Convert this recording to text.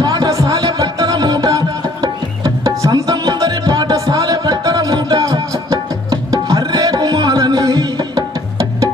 పాఠశాల బట్టల మూట, సంత ముందరి పాఠశాల బట్టల మూట, అర్రే కుమాలని.